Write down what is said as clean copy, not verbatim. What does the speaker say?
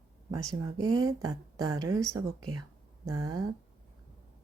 마지막에 낫다를 써볼게요. 낫.